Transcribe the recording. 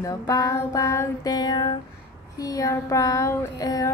Bow bow there, here bow.